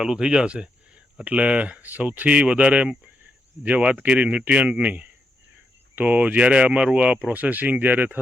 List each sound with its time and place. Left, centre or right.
0.0 s speech: centre